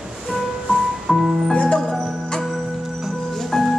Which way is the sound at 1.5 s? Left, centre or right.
Left.